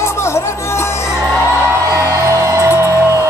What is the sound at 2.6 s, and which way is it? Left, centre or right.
Music, right.